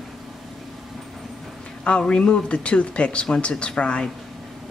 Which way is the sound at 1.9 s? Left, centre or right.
Left.